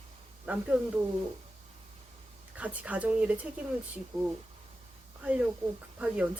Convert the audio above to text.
남편도 같이 가정일에 책임을 지고 하려고 급하게 연차.